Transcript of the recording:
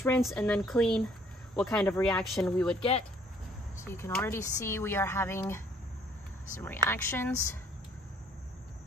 Rinse and then clean, what kind of reaction we would get. So you can already see we are having some reactions.